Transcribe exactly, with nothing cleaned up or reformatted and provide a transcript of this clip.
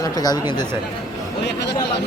একটা গাভি কিনতে চাই।